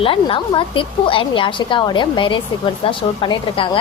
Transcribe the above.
நம்ம Tipu and யாஷிகாவோடைய marriage sequence தான் shoot பண்ணிட்டு இருக்காங்க.